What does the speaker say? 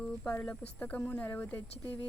పరుల పుస్తకము నెరవు తెచ్చితివి.